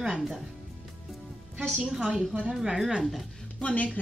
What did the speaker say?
软的，它醒好以后它软软的，外面可。